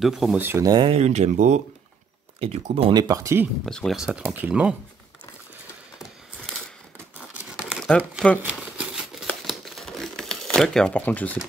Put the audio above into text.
Deux promotionnels, une jumbo. Et du coup, on est parti. On va s'ouvrir ça tranquillement. Hop. Tac, alors par contre, je sais